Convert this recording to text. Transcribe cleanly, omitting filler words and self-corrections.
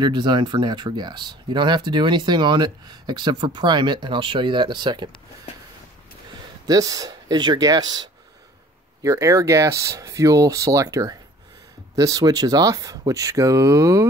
Designed for natural gas. You don't have to do anything on it except for prime it, and I'll show you that in a second. This is your gas, your Airgas fuel selector. This switch is off, which goes.